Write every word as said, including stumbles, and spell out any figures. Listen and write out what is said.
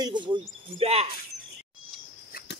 Bad.